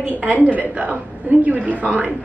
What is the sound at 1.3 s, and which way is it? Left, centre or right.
Speech, right.